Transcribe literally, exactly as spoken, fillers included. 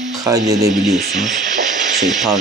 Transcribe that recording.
Kaydedebiliyorsunuz. Şey pardon.